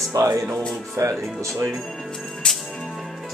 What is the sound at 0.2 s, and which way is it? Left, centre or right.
Speech, right.